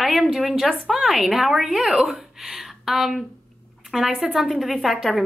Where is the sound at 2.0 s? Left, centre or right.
Centre.